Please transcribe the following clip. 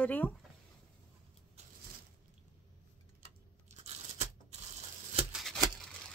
रही हूँ।